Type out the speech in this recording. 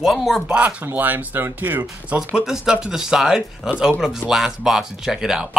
One more box from Limestone too. So let's put this stuff to the side and let's open up this last box and check it out.